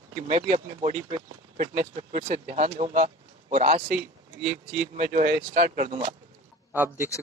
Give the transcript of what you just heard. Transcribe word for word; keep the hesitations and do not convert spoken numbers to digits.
कि मैं भी अपनी बॉडी पे फिटनेस पे फिर से ध्यान दूंगा और आज से ही ये चीज़ मैं जो है स्टार्ट कर दूंगा। आप देख सकते।